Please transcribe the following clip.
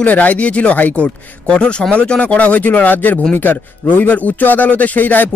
তুলে রায় দিয়েছিল হাইকোর্ট। কঠোর সমালোচনা করা হয়েছিল রাজ্যের ভূমিকার। রবিবার উচ্চ আদালতে সেই রায়।